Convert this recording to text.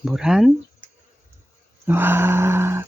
모란. 와.